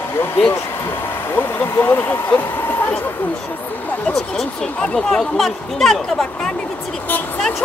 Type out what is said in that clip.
Geç. Oğlum adam yolları Sen çok konuşuyorsun. Bak açık açık söylüyorum. Abi Abla, daha pardon bak bir konuştuğum dakika bak ben bir bitireyim. Sen çok